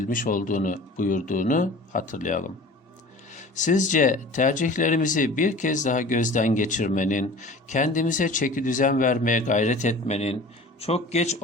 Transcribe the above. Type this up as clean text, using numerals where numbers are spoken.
Olduğunu buyurduğunu hatırlayalım. Sizce tercihlerimizi bir kez daha gözden geçirmenin, kendimize çeki düzen vermeye gayret etmenin çok geç